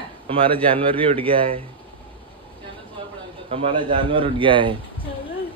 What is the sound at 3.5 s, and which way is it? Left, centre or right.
Speech, centre.